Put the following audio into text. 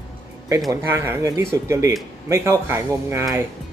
เป็นหนทางหาเงินที่สุจริต ไม่เข้าข่ายงมงาย